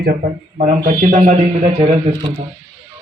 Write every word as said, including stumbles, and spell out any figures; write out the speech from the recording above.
చెప్పండి, మనం ఖచ్చితంగా దీని మీద చర్యలు తీసుకుంటాం.